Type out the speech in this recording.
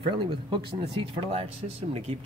Friendly with hooks in the seats for the latch system to keep